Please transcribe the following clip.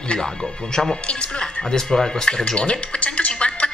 Il lago. Cominciamo ad esplorare questa regione. 150.